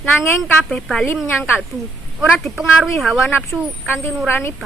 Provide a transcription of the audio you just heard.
Nanging kabeh bali menyang kalbu, ora dipengaruhi hawa nafsu kanthi nurani.